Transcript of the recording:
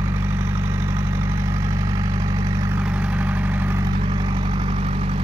(no speech)